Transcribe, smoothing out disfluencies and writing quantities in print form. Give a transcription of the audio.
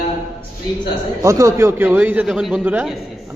Springs আছে। ওকে, ওই যে দেখুন বন্ধুরা। Yes.